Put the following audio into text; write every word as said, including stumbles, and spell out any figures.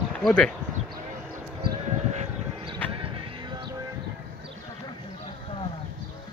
Ode.